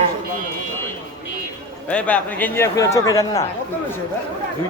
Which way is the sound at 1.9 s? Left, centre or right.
Centre.